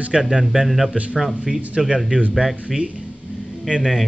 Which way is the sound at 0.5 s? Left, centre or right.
Right.